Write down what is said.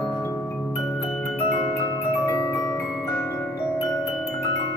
(no speech)